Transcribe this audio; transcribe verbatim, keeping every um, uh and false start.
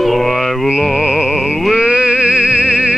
For I will always.